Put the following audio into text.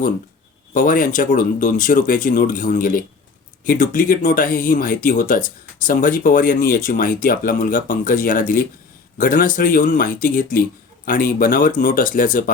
पवार यांच्याकडून 200 रुपयाची नोट घेऊन गेले. ही डुप्लिकेट नोट आहे ही माहिती होताच संभाजी पवार यांनी याची माहिती आपला मुलगा पंकज याला दिली. घटनास्थळी येऊन माहिती घेतली आणि बनावट नोट असल्याचं.